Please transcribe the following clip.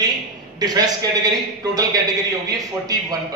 Defence category, total category होगी 41।